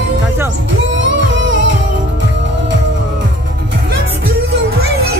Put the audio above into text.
Kaso. Let's do the